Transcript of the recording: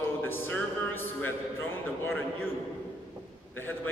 The servers who had drawn the water knew. They had